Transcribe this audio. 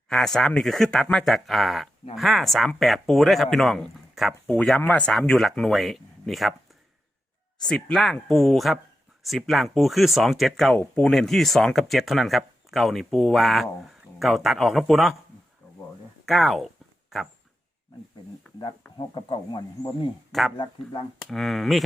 53นี่ก็คือตัดมาจาก538ปูได้ครับพี่น้องครับ ปูย้ำว่า3อยู่หลักหน่วยนี่ครับ10ล่างปูครับ10ล่างปูคือ2 7 9ปูเน้นที่2กับ7เท่านั้นครับ9นี่ปูว่า9ตัดออกนะปูเนาะ ก็บอกเด้อ 9ครับ มันเป็นหลักหกกับเก้างวดนี่บ่มี ครับ หลักสิบลัง มี